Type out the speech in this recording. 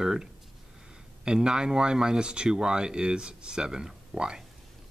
And 9y minus 2y is 7y.